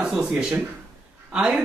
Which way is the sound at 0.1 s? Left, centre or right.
Centre.